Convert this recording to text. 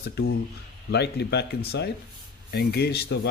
The tool lightly back inside, engage the